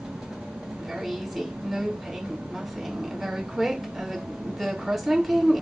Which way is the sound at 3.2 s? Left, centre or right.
Centre.